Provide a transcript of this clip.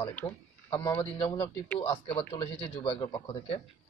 আলাইকুম, আমি মোহাম্মদ ইনজামুল হক টিপু। আজকে আবার চলে এসেছি যুব এগ্রোর পক্ষ থেকে।